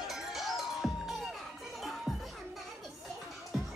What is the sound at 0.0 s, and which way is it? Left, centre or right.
Music, centre.